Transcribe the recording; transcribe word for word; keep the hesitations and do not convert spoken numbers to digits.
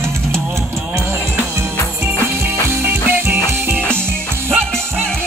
โอ้โอ้